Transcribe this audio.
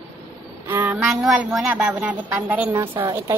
Manual muna bago natin paandarin, no? So ito.